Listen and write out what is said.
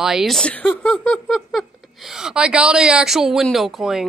Guys. I got a actual window cling.